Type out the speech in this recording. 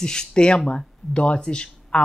Sistema doses.